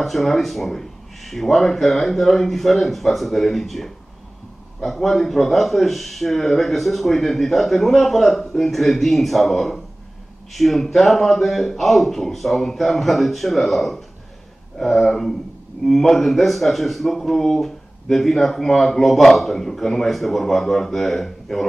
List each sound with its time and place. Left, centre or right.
0.0 s speech: centre